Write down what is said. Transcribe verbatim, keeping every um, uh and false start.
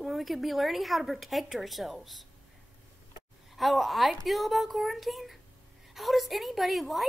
When we could be learning how to protect ourselves. How I feel about quarantine? How does anybody like